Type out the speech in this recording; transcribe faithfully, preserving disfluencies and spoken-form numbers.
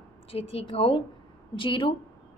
જેથી ઘઉં, જીરું.